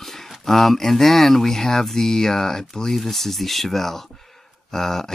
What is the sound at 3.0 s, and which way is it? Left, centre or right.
Speech, centre.